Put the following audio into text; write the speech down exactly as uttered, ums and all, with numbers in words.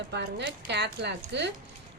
பாருங்கள், கேட்லாக்கு.